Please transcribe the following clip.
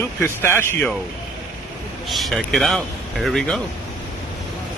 Pistachio. Check it out. Here we go.